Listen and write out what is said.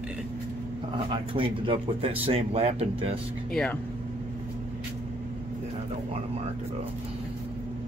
I cleaned it up with that same lapping disc. Yeah. Yeah, I don't want to mark it up.